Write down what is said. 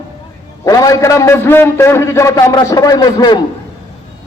ওলামায়ে কেরাম মজলুম, তৌহিদি জনতা আমরা সবাই মজলুম।